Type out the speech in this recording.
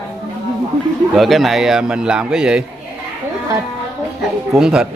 Rồi cái này mình làm cái gì? Cuốn thịt. Cuốn thịt.